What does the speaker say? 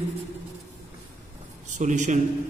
Solution.